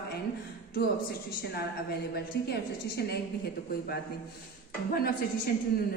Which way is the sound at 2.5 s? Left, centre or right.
Left.